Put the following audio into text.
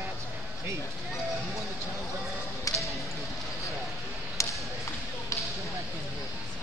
Hey, who won the challenge on that? Jump back in here.